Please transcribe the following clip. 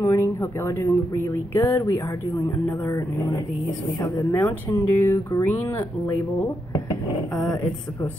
Morning, hope y'all are doing really good. We are doing another new one of these. We have the Mountain Dew Green Label. It's supposed